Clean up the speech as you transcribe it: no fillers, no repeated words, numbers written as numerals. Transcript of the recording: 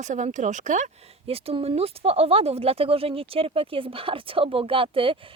Wam troszkę. Jest tu mnóstwo owadów, dlatego że niecierpek jest bardzo bogaty.